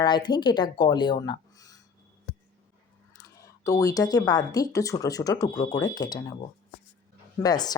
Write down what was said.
I think এটা গলেও না। তো ওইটাকে বাদ দিয়ে একটু ছোটো ছোটো টুকরো করে কেটে নেব, ব্যাস।